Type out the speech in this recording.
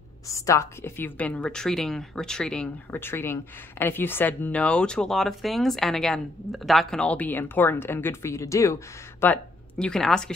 stuck, if you've been retreating, retreating, retreating, and if you've said no to a lot of things, and again, that can all be important and good for you to do, but you can ask